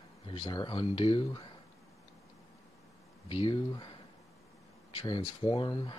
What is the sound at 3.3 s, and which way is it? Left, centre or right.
Speech, left.